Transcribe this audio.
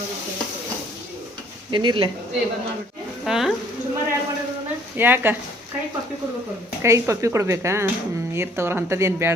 ಏನಿರ್ಲೆ? ಹಾಂ, ಯಾಕ? ಕೈ ಪಪ್ಪಿ ಕೊಡ್ಬೇಕು. ಕೈಗೆ ಪಪ್ಪಿ ಕೊಡ್ಬೇಕಾ? ಹ್ಞೂ, ಇರ್ತವ್ರ ಅಂಥದ್ದೇನು ಬೇಡ.